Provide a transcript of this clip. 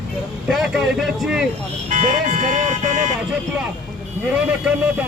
त्या कायद्याची गरज खऱ्या अर्थानं भाजपला, विरोधकांना.